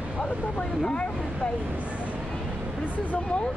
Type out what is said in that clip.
Olha o tamanho da árvore, Thaís. Precisa um monte.